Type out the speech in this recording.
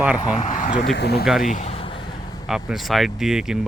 পার হন, যদি কোনো গাড়ি আপনার সাইড দিয়ে কিংবা।